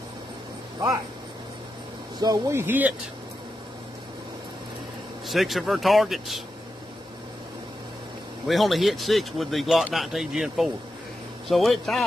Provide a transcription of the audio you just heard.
All right, so we hit 6 of our targets. We only hit 6 with the Glock 19 Gen 4. So it tied.